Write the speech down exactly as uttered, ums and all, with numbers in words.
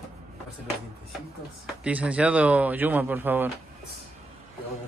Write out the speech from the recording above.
Los dientecitos. Licenciado Yuma, por favor.